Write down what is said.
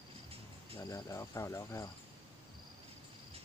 เดี๋ยว เดี๋ยว เดี๋ยวฟ้าว เดี๋ยวฟ้าว